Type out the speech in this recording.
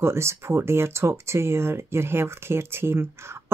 Got the support there. Talk to your healthcare team.